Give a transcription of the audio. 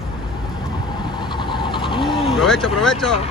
Provecho, provecho.